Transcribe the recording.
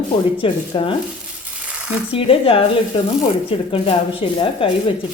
പൊടിച്ചെടുക്കാം. മിക്സിയുടെ ജാറിലിട്ടൊന്നും പൊടിച്ചെടുക്കേണ്ട ആവശ്യമില്ല. കൈ വെച്ചിട്ട്.